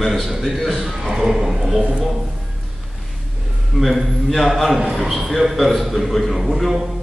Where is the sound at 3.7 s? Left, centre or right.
Centre.